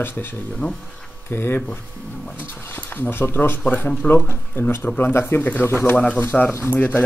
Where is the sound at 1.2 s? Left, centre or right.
Left.